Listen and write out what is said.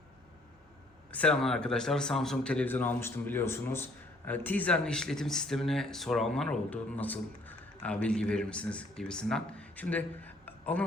Selamlar arkadaşlar. Samsung televizyon almıştım biliyorsunuz. Tizen işletim sistemini soranlar oldu. Nasıl bilgi verir misiniz gibisinden. Şimdi alın.